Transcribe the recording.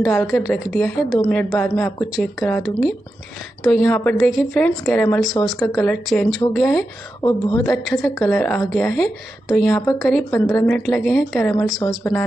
डालकर रख दिया है। 2 मिनट बाद मैं आपको चेक करा दूँगी। तो यहाँ पर देखिए friends, caramel sauce का कलर चेंज हो गया है और बहुत अच्छा सा कलर आ गया है। तो यहाँ पर करीब 15 मिनट लगे हैं कैरामल सॉस बनाने।